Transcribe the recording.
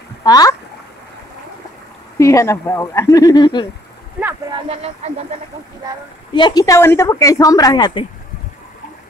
¿Ah? Sí, ya no fue a ahogar. No, pero andándole con cuidado. Y aquí está bonito porque hay sombra, fíjate.